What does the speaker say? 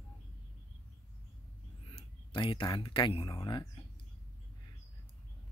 Tay tán với cành của nó đấy.